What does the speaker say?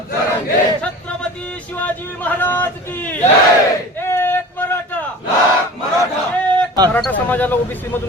छत्रपती शिवाजी महाराज की. एक मराठा, एक मराठा समाजाला ओबीसी मधून.